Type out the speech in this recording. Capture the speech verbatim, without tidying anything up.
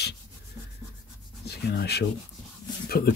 So again, I shall put the